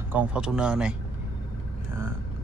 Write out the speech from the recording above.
Con Fortuner này. Đó.